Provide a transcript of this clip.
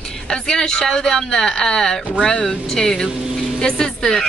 I was gonna show them the road too. This is the